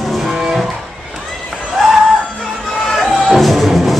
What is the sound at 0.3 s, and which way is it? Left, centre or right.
Music, centre.